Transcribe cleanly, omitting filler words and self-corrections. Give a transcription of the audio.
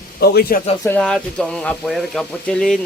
Okay, shout out sa lahat. Ito ang Apo Eric Apo Chalyn.